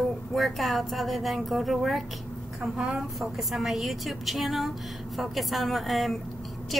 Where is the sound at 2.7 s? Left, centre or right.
Centre.